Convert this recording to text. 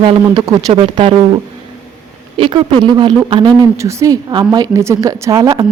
వాళ్ళ ముందు కూర్చోబెడతారు. ఇక పెళ్లి వాళ్ళు అనన్యను చూసి అమ్మాయి నిజంగా చాలా